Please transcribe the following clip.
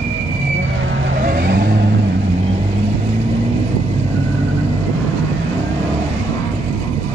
(no speech)